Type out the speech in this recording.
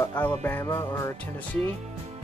Alabama or Tennessee.